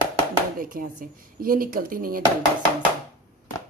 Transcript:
ये देखें ऐसे, ये निकलती नहीं है जल्दी से ऐसे।